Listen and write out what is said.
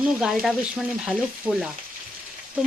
গালটা বেশ মানে ভালো ফোলা। তো।